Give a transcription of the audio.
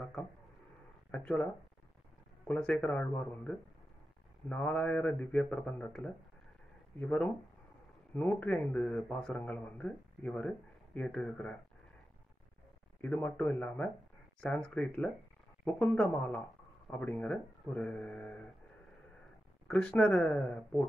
வணக்கம். ஆக்சுவலாக குலசேகர ஆழ்வார் வந்து 4000 திவ்ய பிரபந்தத்தில் இவரும் 105 பாசுரங்களை வந்து இவர் இயற்றிருக்கிறார். இது மட்டும் இல்லாமல் சான்ஸ்கிரிட்டில் முகுந்தமாலா அப்படிங்கிற ஒரு கிருஷ்ணரை போற்றி.